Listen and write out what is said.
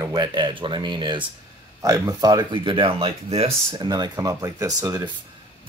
A wet edge. What I mean is I methodically go down like this, and then I come up like this, so that if